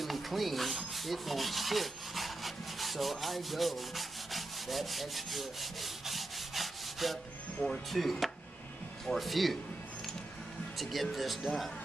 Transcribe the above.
Clean, it won't stick. So I go that extra step or two or few to get this done.